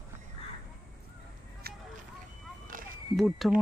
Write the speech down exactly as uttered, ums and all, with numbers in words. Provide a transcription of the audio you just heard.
Buddha.